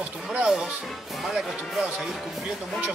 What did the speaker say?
Acostumbrados, mal acostumbrados a ir cumpliendo muchos.